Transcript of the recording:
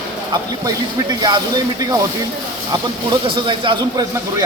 आपली पहिलीच मिटिंग आहे, अजूनही मिटिंगा होतील. आपण पुढं कसं जायचं अजून प्रयत्न करूया.